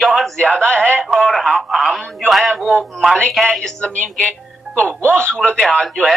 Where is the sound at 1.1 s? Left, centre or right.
Centre.